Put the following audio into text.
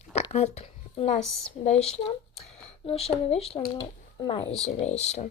Так, от у нас вийшло. Ну, ще не вийшло, ну майже вийшло.